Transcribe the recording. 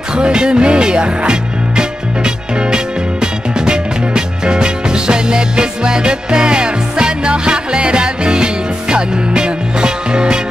De mer. Je n'ai besoin de personne en Harley Davidson.